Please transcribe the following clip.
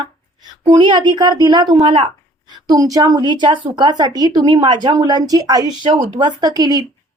कुणी अधिकार दिला तुम्हाला? तुमच्या मुलीच्या सुखासाठी तुम्ही माझ्या मुलांची आयुष्य उद्ध्वस्त केली.